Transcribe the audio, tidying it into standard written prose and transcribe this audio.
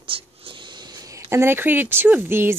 And then I created two of these.